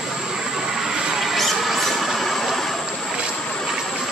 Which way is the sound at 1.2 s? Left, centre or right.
Centre.